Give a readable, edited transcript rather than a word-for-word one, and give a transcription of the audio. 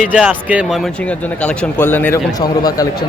এই যে আজকে ময়মনসিংহের জন্য কালেকশন করলেন, এরকম সংগ্রহ বা কালেকশন।